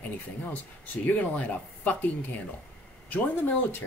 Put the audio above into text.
anything else. So you're going to light a fucking candle. Join the military.